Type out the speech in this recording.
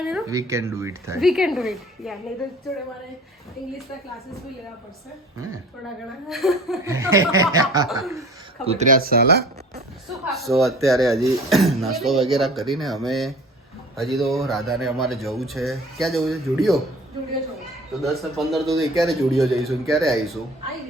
We can do it થાય. We can do it, yeah. નહીં તો જોડે મારે ઇંગ્લિશના ક્લાસીસ બી લેવા પડશે. હે? થોડા ઘણા. કૂતર્યા સાલા. શું ખાશો? સો અત્યારે હજી નાસ્તો વગેરે કરીને અમે હજી તો રાધાને અમારે જવું છે. ક્યાં જવું છે? ઝુડિયો? ઝુડિયો જવું. તો 10:15 તો ક્યારે ઝુડિયો જઈશું ને ક્યારે આવીશું? આવી.